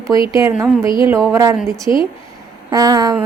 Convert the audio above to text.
போயிட்டே இருந்தோம். வெயில் ஓவராக இருந்துச்சு.